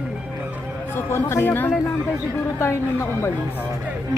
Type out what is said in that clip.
So, kung kanina. Kaya pala naantay siguro tayo nung na umalis.